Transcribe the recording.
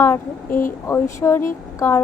আর এই ঐশ্বরিক।